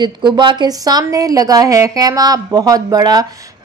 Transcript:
कुबा के सामने लगा है खेमा बहुत बड़ा।